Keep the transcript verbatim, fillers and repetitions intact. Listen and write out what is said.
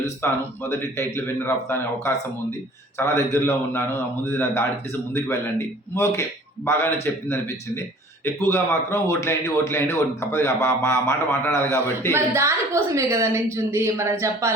గెలుస్తాను, మొదటి title winner అవుతానికి అవకాశం ఉంది, చాలా దగ్గరలో ఉన్నాను, ముందు నా దాడి చేసి ముందుకు వెళ్ళండి. ఓకే, బాగానే చెప్పింది అనిపించింది. ఎక్కువగా మాత్రం ఓట్లేయండి ఓట్లేయండి ఓట్లు తప్పదు, మా మాట మాట్లాడాలి కాబట్టి. మరి దానికోసమే కదా నించుంది, మనం చెప్పాలి.